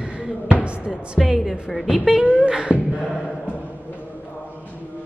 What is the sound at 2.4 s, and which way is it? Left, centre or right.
Beatboxing, right.